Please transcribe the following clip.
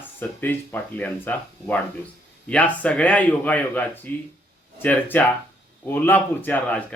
सतेज पाटील यांचा वाढदिवस. या सगळ्या योगायोगाची चर्चा कोल्हापूरच्या राजकारणात.